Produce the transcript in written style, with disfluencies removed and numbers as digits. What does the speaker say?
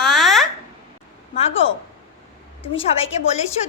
মা গো, তুমি সবাইকে বলেছো।